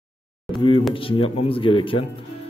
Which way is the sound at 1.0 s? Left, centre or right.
Left.